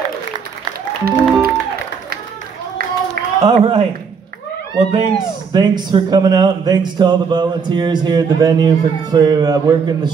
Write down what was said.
All right. Well, thanks for coming out, and thanks to all the volunteers here at the venue for working the